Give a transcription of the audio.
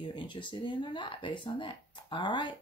You're interested in or not based on that. All right.